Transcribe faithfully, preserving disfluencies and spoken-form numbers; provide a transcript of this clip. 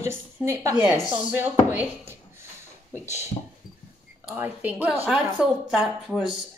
Just snip back Yes. this on real quick, which I think. Well, I thought that was.